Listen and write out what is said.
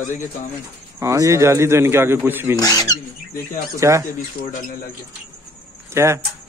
के काम है। हाँ, ये जाली तो इनके आगे कुछ भी नहीं है। देखिए आपको क्या? के भी शोर डालने लग गया। क्या?